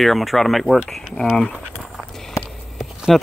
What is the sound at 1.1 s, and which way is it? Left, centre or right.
Speech, centre.